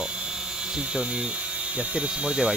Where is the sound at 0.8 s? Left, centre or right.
Centre.